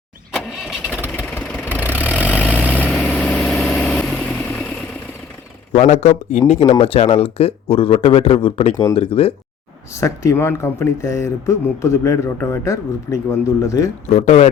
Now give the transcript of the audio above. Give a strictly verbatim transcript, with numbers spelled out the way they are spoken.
வணக்கம். இன்றைக்கி நம்ம சேனலுக்கு ஒரு ரொட்டவேட்டர் விற்பனைக்கு வந்திருக்குது. சக்திமான் கம்பெனி தயாரிப்பு முப்பது பிளேடு ரொட்டவேட்டர் விற்பனைக்கு வந்துள்ளது. ரொட்டவேட்டர்.